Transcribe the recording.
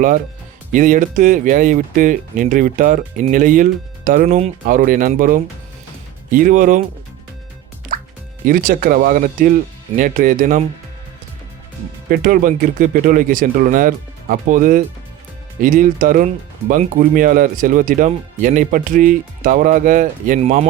இதையடுத்து வேலையை விட்டு நின்றுவிட்டார். இந்நிலையில் தருணும் அவருடைய நண்பரும் இருவரும் இருசக்கர வாகனத்தில் நேற்றைய தினம் பெட்ரோல் பங்கிற்கு பெட்ரோல் வைக்க சென்றுள்ளனர். அப்போது இதில் தருண் பங்க் உரிமையாளர் செல்வத்திடம் என்னை பற்றி தவறாக என் மாமா.